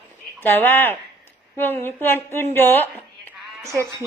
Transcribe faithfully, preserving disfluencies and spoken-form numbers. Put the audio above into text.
แต่ว่าช่วงนี้เพื่อนขึ้นเยอะ เศรษฐี